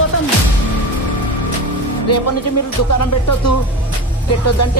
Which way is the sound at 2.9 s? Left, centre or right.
Left.